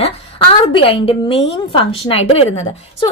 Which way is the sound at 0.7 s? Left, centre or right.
Left.